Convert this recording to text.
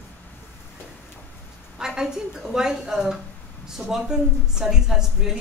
I think while subaltern studies has really